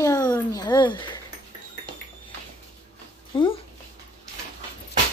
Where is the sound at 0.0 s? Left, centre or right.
Centre.